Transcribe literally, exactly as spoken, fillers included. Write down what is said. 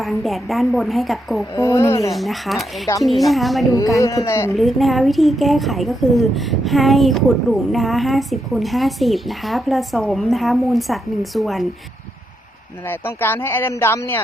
บังแดดด้านบนให้กับโกโก้นั่นเองนะคะ ทีนี้นะคะมาดูการขุดหลุมลึกนะคะ วิธีแก้ไขก็คือให้ขุดหลุมนะคะห้าสิบคูณห้าสิบนะคะผสมนะคะมูลสัตว์หนึ่งส่วน นั่นแหละต้องการให้ไอ้ดำๆเนี่ย